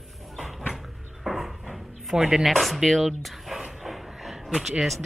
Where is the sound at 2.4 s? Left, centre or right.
Centre.